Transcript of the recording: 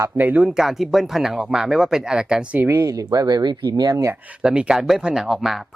ในรุ่นการที่เบิ้ลผนังออกมาไม่ว่าเป็น Elegant Series หรือว่า Very Premium เนี่ยเรามีการเบิ้ลผนังออกมา